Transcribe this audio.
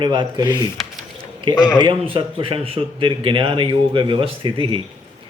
વાત કરેલી કે અભયમ સત્વ સંશુદ્ધિર જ્ઞાન યોગ વ્યવસ્થિતિ.